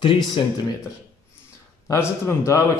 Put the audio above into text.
3 centimeter. Daar zetten we een duidelijk